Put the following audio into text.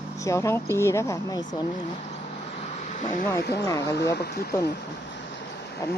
เขียวทั้งปีแล้วค่ะ ไม้สวนนี้นะ ไม้น้อยเทิงหน้าก็เหลือบ่กี่ต้นค่ะ